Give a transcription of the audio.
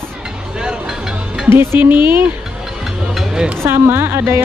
Di sini sama ada.